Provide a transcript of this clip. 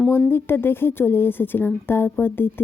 মন্দিরটা দেখে চলে এসেছিলাম। তারপর দ্বিতীয়।